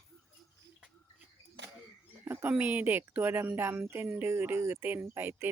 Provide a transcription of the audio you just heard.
แล้วก็มีเด็กตัวดำๆเต้นดื้อๆเต้นไปเต้น